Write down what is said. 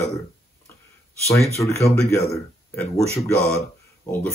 Saints are to come together and worship God on the